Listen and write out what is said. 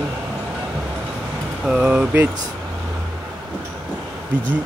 Beach. Biji.